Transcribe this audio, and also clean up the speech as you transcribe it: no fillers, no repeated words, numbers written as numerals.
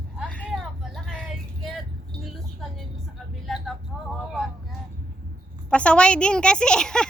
Ah, kaya pala, kaya nilusutan niya ito sa kabila, tapos bumaba siya. Pasaway din kasi.